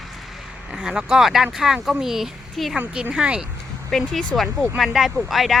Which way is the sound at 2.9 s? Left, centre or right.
Centre.